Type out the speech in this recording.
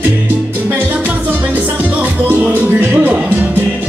Me la paso pensando todo el día.